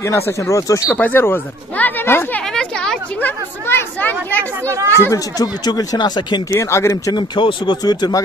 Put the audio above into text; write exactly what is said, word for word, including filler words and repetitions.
यह नसा रोज ژٕ چھُکھا پزے روزدر؟ चुगल चुगल छन आसान खेन कहें, अगर यम चिंगम खेو सह गो ژوٗرِ ژوٗرِ। मगर।